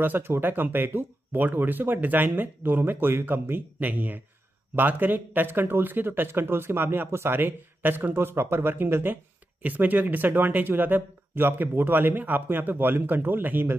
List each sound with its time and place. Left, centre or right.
0.0 s a man's voice: right